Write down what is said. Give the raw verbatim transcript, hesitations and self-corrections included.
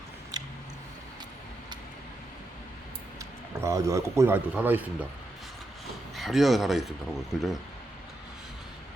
아주 꼬꼬이 아직도 살아있습니다. 화려하게 살아있습니다. 그죠?